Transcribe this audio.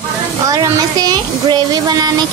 और हम इसे ग्रेवी बनाने।